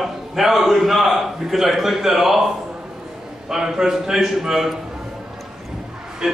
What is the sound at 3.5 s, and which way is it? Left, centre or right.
A man's voice, centre.